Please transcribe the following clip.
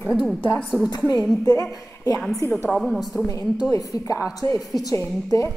Creduta assolutamente, e anzi lo trovo uno strumento efficace, efficiente.